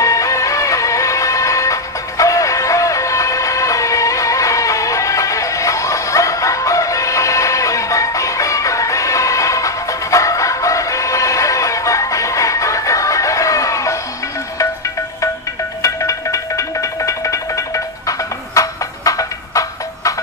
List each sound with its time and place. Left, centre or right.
0.0 s music: left
15.8 s music: left